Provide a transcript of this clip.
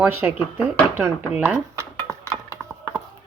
Wash ಹಾಕಿತ್ತು ಇಟ್ಟುಂಟುಲ್ಲ.